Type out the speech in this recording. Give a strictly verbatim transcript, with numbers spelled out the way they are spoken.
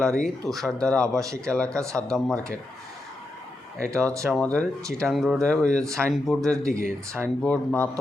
Gallery, Tushardhara আবাসিক এলাকা, Saddam market. এটা হচ্ছে আমাদের চিটাগং রোডে ওই সাইনবোর্ডের দিকে, সাইনবোর্ড।